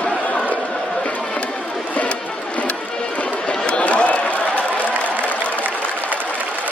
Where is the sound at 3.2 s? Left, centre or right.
Left.